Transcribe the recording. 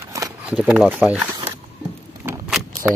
มันจะเป็นหลอดไฟ ใส่